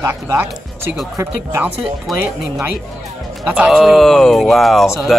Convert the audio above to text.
Back to back. So you go Cryptic, bounce it, play it, name Knight. That's actually wow. So